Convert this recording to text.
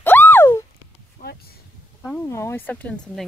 Ooh! What? I don't know. I stepped in something.